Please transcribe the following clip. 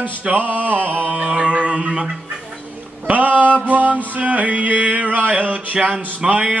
Storm. But once a year I'll chance my